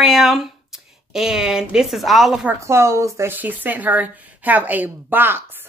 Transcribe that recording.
And this is all of her clothes that she sent her. Have a box.